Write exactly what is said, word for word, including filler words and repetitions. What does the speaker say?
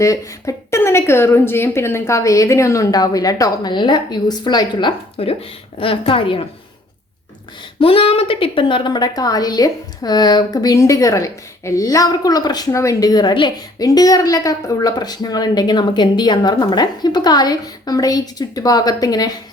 പെട്ടെന്ന് തന്നെ കയറുകയും ചെയ്യും. പിന്നെ നിങ്ങൾക്ക് ആ വേദനയൊന്നും ഉണ്ടാവില്ല കേട്ടോ. നല്ല യൂസ്ഫുൾ ആയിട്ടുള്ള ഒരു കാര്യമാണ്. മൂന്നാമത്തെ ടിപ്പ് എന്ന് പറഞ്ഞാൽ നമ്മുടെ കാലിൽ വിണ്ട് കീറൽ. എല്ലാവർക്കും ഉള്ള പ്രശ്നം വിണ്ട് കീറൽ അല്ലേ? വിണ്ട് കീറലൊക്കെ ഉള്ള പ്രശ്നങ്ങളുണ്ടെങ്കിൽ നമുക്ക് എന്ത് ചെയ്യാന്ന് പറഞ്ഞാൽ നമ്മുടെ ഇപ്പോൾ കാല് നമ്മുടെ ഈ ചുറ്റുഭാഗത്ത് ഇങ്ങനെ